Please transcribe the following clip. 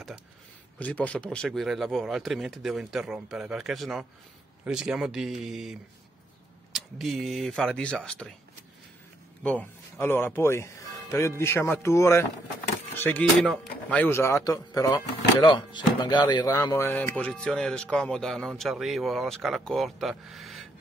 Così posso proseguire il lavoro, altrimenti devo interrompere, perché sennò rischiamo di fare disastri. Boh, allora poi periodo di sciamature, seghino, mai usato, però ce l'ho. Se magari il ramo è in posizione scomoda, non ci arrivo, ho la scala corta,